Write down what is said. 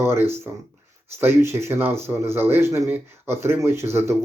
Товариством, стаючи фінансово незалежними, отримуючи задоволення.